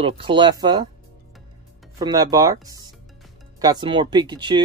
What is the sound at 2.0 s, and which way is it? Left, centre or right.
Speech, centre.